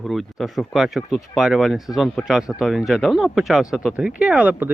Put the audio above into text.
Грудня. То, що в качок тут спарювальний сезон почався, то він вже давно почався, то таке, але подивіться.